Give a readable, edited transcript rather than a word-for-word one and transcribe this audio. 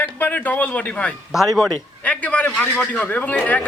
একবারে double body ভাই, ভারী বডি, একেবারে ভারী বডি হবে এবং এক।